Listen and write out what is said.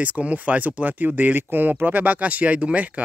Como faz o plantio dele com o próprio abacaxi aí do mercado.